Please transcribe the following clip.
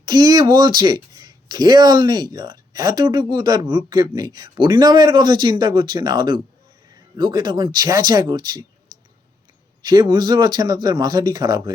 কি বলছে খেয়াল নেই তার, এতটুকু তার ভ্রুক্ষেপ নেই, পরিণামের কথা চিন্তা করছে না আদৌ। লোকে তখন ছ্যা ছ্যা করছে, সে বুঝতে পারছে না তার মাথাটি খারাপ হয়ে।